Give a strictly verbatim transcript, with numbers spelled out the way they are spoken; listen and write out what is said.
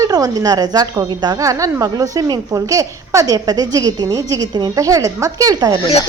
ಎಲ್ಲರೂ ಒಂದಿನ ರೆಸಾರ್ಟ್ಗೆ ಹೋಗಿದ್ದಾಗ ನನ್ನ ಮಗಳು ಸ್ವಿಮ್ಮಿಂಗ್ ಪೂಲ್ಗೆ ಪದೇ ಪದೇ ಜಿಗಿತೀನಿ ಜಿಗಿತೀನಿ ಅಂತ ಹೇಳಿದ್ ಮಾತು ಕೇಳ್ತಾ ಇರಲಿಲ್ಲ.